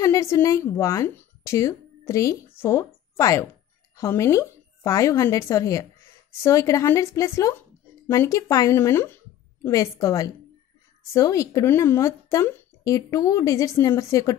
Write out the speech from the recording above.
Hundreds ఉన్నాయి? 1, 2, 3, 4, 5. How many? 5 hundreds are here. So ఇక్కడ hundreds ప్లేస్లో మనకి 5ని మనం వేసుకోవాలి. సో ఇక్కడున్న మొత్తం ఈ 2 డిజిట్స్ నెంబర్స్ యొక్క